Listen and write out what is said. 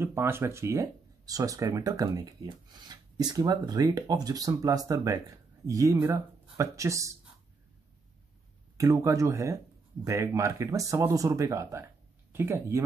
5 bag चाहिए 100 square metre करने के लिए। इसके बाद rate of gypsum plaster bag, ये मेरा 25 किलो का जो है बैग मार्केट में 225 रुपये का आता है, ठीक है। ये।